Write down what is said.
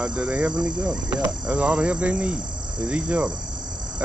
They helping each other. Yeah. That's all the help they need is each other.